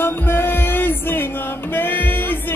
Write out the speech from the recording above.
Amazing, amazing.